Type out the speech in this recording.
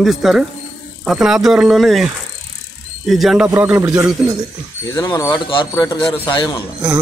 అందిస్తారు. అతని ఆధ్వర్యంలోనే ఈ జెండా ప్రోగ్రాం ఇప్పుడు జరుగుతున్నది. ఏదైనా మన వార్డు కార్పొరేటర్ గారు సాయం వల్ల.